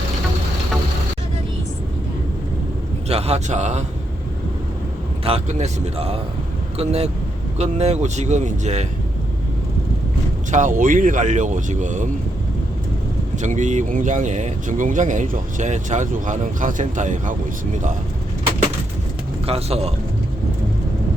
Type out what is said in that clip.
터널이 있습니다. 자, 하차 다 끝냈습니다. 끝내고 지금 이제 차 오일 가려고 지금 정비공장에, 정비공장이 아니죠. 제 자주 가는 카센터에 가고 있습니다. 가서.